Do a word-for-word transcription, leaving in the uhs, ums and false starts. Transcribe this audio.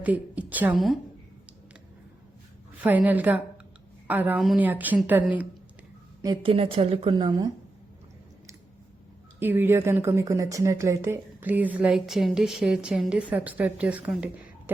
ఇచ్చాము. ఫైనల్గా ఆ రాముని అక్షింతల్ని నెత్తిన చల్లుకున్నాము. ఈ వీడియో కనుక మీకు నచ్చినట్లయితే ప్లీజ్ లైక్ చేయండి, షేర్ చేయండి, సబ్స్క్రైబ్ చేసుకోండి.